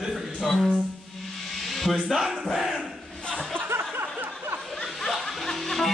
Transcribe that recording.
Different guitarist who is not in the band.